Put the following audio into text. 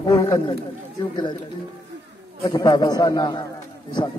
Pu kan chiu kila ka kipa vetsahna, isa.